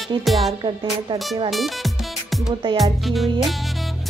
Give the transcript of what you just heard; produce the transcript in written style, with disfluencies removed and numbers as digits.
तैयार करते हैं तड़के वाली, वो तैयार की हुई है।